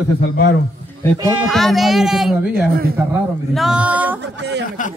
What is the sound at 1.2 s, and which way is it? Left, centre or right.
Speech, centre.